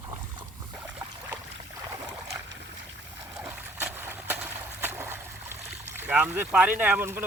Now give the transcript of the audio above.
কাম যে পারি না এমন কোনো।